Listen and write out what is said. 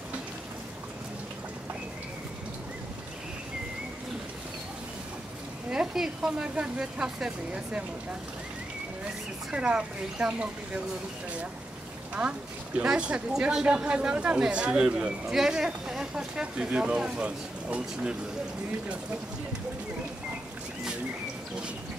ერთი ხომ არ გაგვეთავსებია ზემოდან. ეს 9 აპრილი დამოუკიდებლობის დღეა. ა? დაიცადე ჯერ შევხედავ და მერე. აუცილებლად. ჯერ ეხლა შევხედავ. დიდება უფალს, აუცილებლად.